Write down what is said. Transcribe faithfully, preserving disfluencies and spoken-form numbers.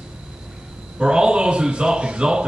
For all those who exalt, exalt